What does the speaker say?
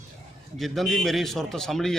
جدن دی میری سرت سنبھلی۔